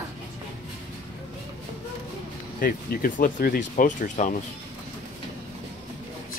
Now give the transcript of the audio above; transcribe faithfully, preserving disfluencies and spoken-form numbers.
Hey, you can flip through these posters, Thomas.